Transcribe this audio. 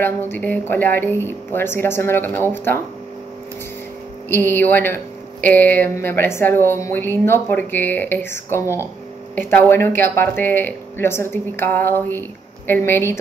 Útiles escolares y poder seguir haciendo lo que me gusta. Y bueno, me parece algo muy lindo porque es como, está bueno que aparte los certificados y el mérito.